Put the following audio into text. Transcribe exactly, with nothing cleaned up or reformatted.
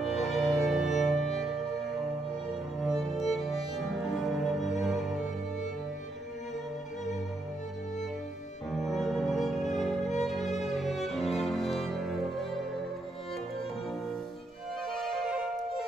(no speech)